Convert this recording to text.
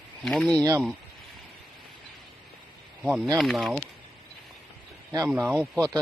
บ่มียามฮ้อนยามหนาว ยามหนาวพอแต่